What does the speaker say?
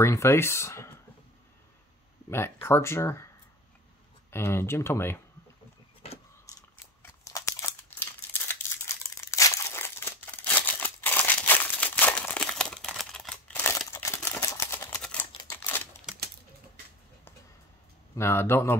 Green Face, Matt Karchner, and Jim Thome. Now, I don't know.